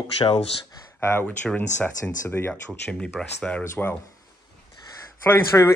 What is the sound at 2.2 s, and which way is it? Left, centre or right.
Speech, left.